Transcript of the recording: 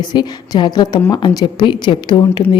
జాగ్రత్తమ్మ అని చెప్పి చెప్తూ ఉంటుంది.